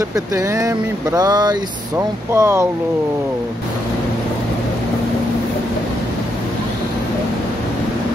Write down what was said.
CPTM, Brás, São Paulo.